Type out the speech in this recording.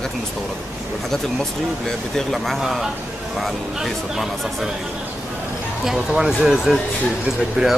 المستورده، والحاجات المصري بتغلى معاها مع الهيصه بمعنى أصح زي ما بيقولوا. هو طبعا الزيادة زادت بنسبة كبيرة.